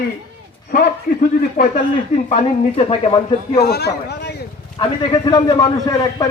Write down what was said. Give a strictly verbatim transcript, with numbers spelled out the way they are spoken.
সব কিছু যদি পঁয়তাল্লিশ দিন পানির নিচে থাকে, মানুষের কি অবস্থা হয়? আমি দেখেছিলাম যে মানুষের একবার।